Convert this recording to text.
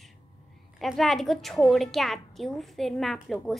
मैं आदि को छोड़ के आती हूँ, फिर मैं आप लोगों।